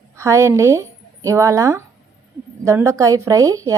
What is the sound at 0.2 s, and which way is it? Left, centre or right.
Speech, centre.